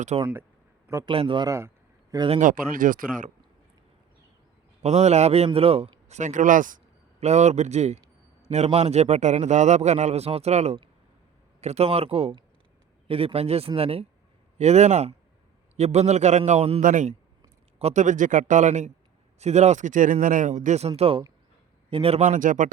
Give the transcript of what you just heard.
చూడండి, ప్రొక్లైన్ ద్వారా ఈ విధంగా పనులు చేస్తున్నారు. 1958లో శంకర్విలాస్ ఫ్లైఓవర్ బ్రిడ్జి నిర్మాణం చేపట్టారని, దాదాపుగా 40 సంవత్సరాలు క్రితం వరకు ఇది పనిచేసిందని, ఏదైనా ఇబ్బందులకరంగా ఉందని కొత్త బ్రిడ్జి కట్టాలని, శిథిలావస్థకి చేరిందనే ఉద్దేశంతో ఈ నిర్మాణం చేపట్టారు.